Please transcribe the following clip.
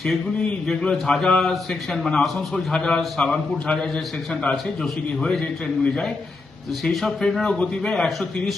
সেগুলি যেগুলো ঝাঝা সেকশন, মানে আসানসোল ঝাঝা, সালানপুর ঝাঝা যে সেকশনটা আছে, জসিডি হয়ে যে ট্রেনগুলি যায়, সেই সব ট্রেনেরও গতিবেগ 130।